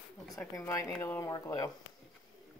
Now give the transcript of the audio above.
Looks like we might need a little more glue.